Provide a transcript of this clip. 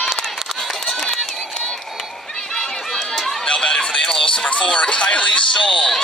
Now batting for the Antelopes, number 4, Kylie Scholl.